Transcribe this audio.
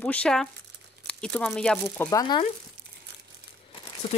Busia. I tu mamy jabłko, banan. Co tu